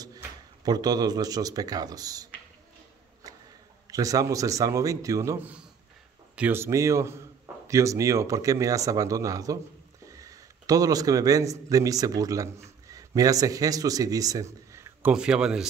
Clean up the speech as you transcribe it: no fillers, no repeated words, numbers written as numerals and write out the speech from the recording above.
Por todos nuestros pecados. Rezamos el Salmo 21. Dios mío, Dios mío, ¿por qué me has abandonado? Todos los que me ven de mí se burlan, me hacen gestos y dicen, confiaba en el